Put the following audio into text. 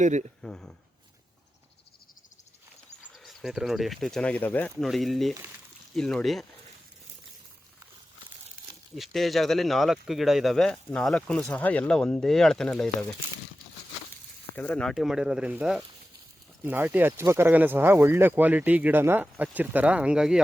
ರೀ. ಹಾಂ ಹಾಂ ಸ್ನೇಹಿತರೆ ನೋಡಿ ಎಷ್ಟು ಚೆನ್ನಾಗಿದ್ದಾವೆ ನೋಡಿ. ಇಲ್ಲಿ ನೋಡಿ, ಇಷ್ಟೇ ಜಾಗದಲ್ಲಿ 4 ಗಿಡ ಇದ್ದಾವೆ. 4 ಸಹ ಎಲ್ಲ ಒಂದೇ ಅಳತೆನೆಲ್ಲ ಇದ್ದಾವೆ. ಯಾಕಂದರೆ ನಾಟಿ ಮಾಡಿರೋದ್ರಿಂದ ನಾಟಿ ಹಚ್ಬೇಕಾದ್ರೆ ಸಹ ಒಳ್ಳೆ ಕ್ವಾಲಿಟಿ ಗಿಡನ ಹಚ್ಚಿರ್ತಾರೆ. ಹಂಗಾಗಿ.